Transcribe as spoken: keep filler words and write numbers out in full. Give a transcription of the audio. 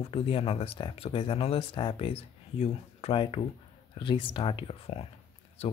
Move to the another step. So guys, another step is you try to restart your phone. So